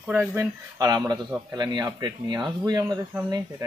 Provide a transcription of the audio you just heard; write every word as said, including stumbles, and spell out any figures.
রাখবেন। আর আমরা তো সব খেলা নিয়ে আপডেট নিয়ে আসবোই আপনাদের সামনে, সেটা।